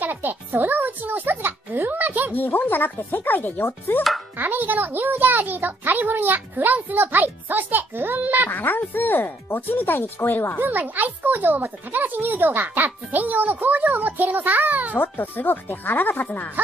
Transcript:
かなくて、そのうちの一つが群馬県。日本じゃなくて世界で4つ？アメリカのニュージャージーとカリフォルニア、フランスのパリ、そして群馬。バランスオチみたいに聞こえるわ。群馬にアイス工場を持つ高梨乳業がダッツ専用の工場を持っているのさ。ちょっとすごくて腹が立つな。